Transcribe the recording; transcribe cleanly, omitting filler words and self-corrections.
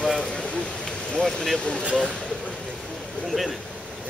Morgen meneer Bontenbal. Kom binnen.